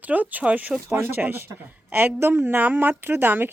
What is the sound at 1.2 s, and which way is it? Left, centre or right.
A woman's voice, right.